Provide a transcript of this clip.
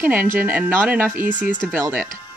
engine and not enough ECs to build it.